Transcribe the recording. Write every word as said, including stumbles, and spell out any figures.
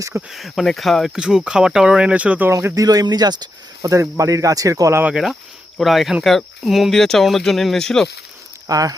মানে কিছু খাবার টাবার ওরা এনেছিলো, তো ওরা আমাকে দিল এমনি জাস্ট ওদের বাড়ির গাছের কলা বাগেরা, ওরা এখানকার মন্দিরে চড়ানোর জন্য এনেছিল। আর।